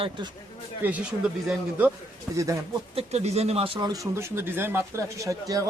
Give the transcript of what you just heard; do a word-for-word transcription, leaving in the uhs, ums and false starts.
একটা বেশি সুন্দর ডিজাইন কিন্তু। এই যে দেখেন, প্রত্যেকটা ডিজাইনে মার্শাল অনেক সুন্দর সুন্দর ডিজাইন, মাত্র একশো ষাট টাকা।